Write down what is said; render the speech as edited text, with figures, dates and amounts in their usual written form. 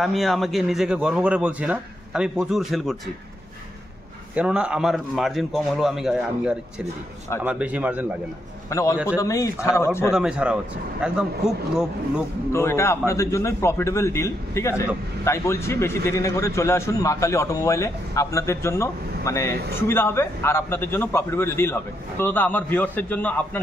আমি আমাকে নিজেকে গর্ব করে বলছি না, আমি প্রচুর সেল করছি, কেননা আমার মার্জিন কম হলেও আমি গাড়ি ছেড়ে দিই, আমার বেশি মার্জিন লাগে না। মানে অল্প দামেই ছাড়া হচ্ছে। অল্প দামে ছাড়া হচ্ছে, একদম খুব লো লো। তো এটা আপনাদের জন্যই প্রফিটেবল ডিল, ঠিক আছে? তাই বলছি বেশি দেরি না করে চলে আসুন মা কালী অটোমোবাইলে, আপনাদের জন্য মানে সুবিধা হবে আর আপনাদের জন্য প্রফিটেবল ডিল হবে। তো দাদা, আমার ভিউয়ার্সের জন্য আপনার